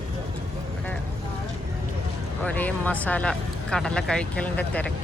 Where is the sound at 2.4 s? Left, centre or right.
Centre.